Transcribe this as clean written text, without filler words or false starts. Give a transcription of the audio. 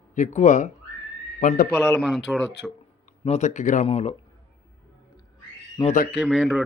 ఎక్కువ పంట పొలాలు మనం చూడవచ్చు నూతక్కి గ్రామంలో. Nuthakki main road.